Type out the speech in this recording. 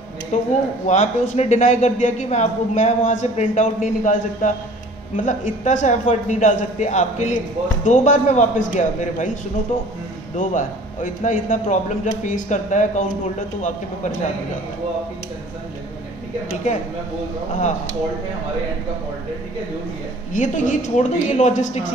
तो वो वहाँ पे उसने डिनाई कर दिया कि मैं वहाँ से प्रिंट आउट नहीं निकाल सकता। मतलब इतना सा एफर्ट नहीं डाल सकते आपके लिए। दो बार मैं वापस गया मेरे भाई, सुनो तो, दो बार। और इतना इतना प्रॉब्लम जब फेस करता है अकाउंट होल्डर तो वाकई में परेशान हो जाता है। वो आपकी कंसर्न जेन्युइन है, ठीक है? ठीक है। मैं बोल रहा हूँ, हाँ। फॉल्ट है, हमारे एंड का फॉल्ट है, ठीक है, जो भी है। ये तो ये छोड़ दो, ये लॉजिस्टिक्स।